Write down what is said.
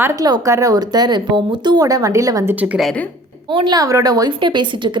பார்க்கில் உட்கார்ற ஒருத்தர் இப்போ முத்துவோட வண்டியில் வந்துட்டு இருக்கிறாரு. ஃபோனில் அவரோட ஒய்ஃப்டே பேசிட்டு.